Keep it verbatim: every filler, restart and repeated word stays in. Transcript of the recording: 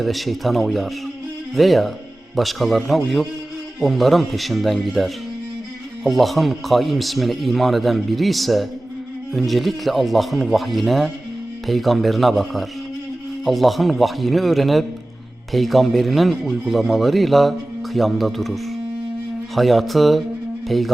Ve şeytana uyar veya başkalarına uyup onların peşinden gider. Allah'ın Kaim ismine iman eden biri ise öncelikle Allah'ın vahyine, peygamberine bakar. Allah'ın vahyini öğrenip peygamberinin uygulamalarıyla kıyamda durur. Hayatı peygamber